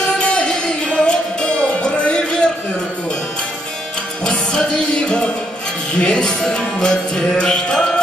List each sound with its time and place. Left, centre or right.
0.2 s music: left
4.2 s music: centre